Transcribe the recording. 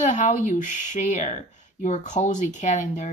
How you share your Cozi calendar.